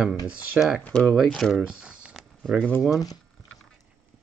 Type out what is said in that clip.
Is Shaq for the Lakers. Regular one.